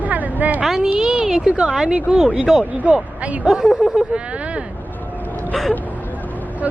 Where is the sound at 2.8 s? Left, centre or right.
Right.